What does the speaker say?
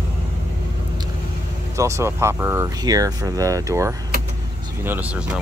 There's also a popper here for the door. So if you notice, there's no